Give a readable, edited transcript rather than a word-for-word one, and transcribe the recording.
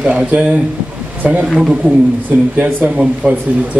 Aceh sangat mendukung senantiasa memfasilitasi.